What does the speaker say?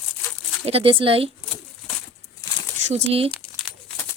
এটা দেশলাই, সুজি।